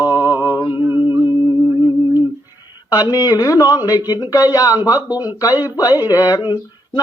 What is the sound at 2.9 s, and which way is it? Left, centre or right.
Speech, left.